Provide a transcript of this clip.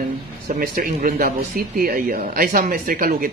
Sa Mr. Ingrown Davao City, ay sa Mr. Kalugit.